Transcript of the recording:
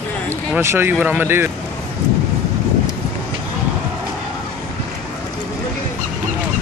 I'm gonna show you what I'm gonna do.